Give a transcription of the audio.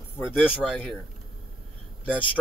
For this right here. That.